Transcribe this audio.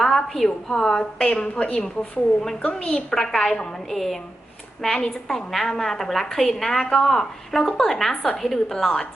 ว่าผิวพอเต็มพออิ่มพอฟูมันก็มีประกายของมันเอง แม้อันนี้จะแต่งหน้ามาแต่เวลา clean หน้าก็เราก็เปิดหน้าสดให้ดูตลอด